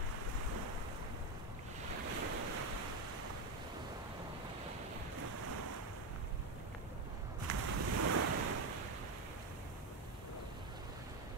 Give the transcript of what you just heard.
(no speech)